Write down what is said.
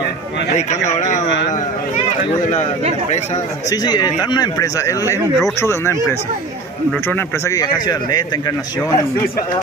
Dedicando ahora a algo de la empresa. Sí, está en una empresa, él es un rostro de una empresa. Un rostro de una empresa que viaja a Ciudad del Este, Encarnación.